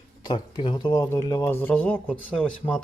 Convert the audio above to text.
Так, підготував для вас зразок. Оце ось.